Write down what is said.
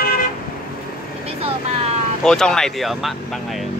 Bây giờ mà Ô, trong này thì ở mạn đằng này.